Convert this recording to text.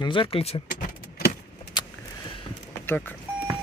Дзеркальце. Так.